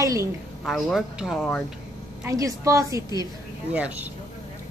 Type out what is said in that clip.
I worked hard. And just positive. Yes.